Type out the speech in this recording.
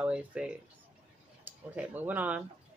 Always says. Okay, moving on.